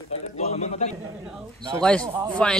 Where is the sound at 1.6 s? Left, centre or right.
Centre.